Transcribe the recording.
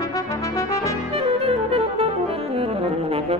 (no speech)